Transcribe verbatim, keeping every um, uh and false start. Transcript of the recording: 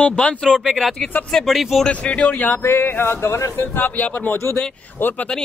Burns road पे कराची की सबसे बड़ी फूड स्ट्रीट है और यहाँ पे गवर्नर सिंध साहब यहाँ पर मौजूद हैं और पता नहीं।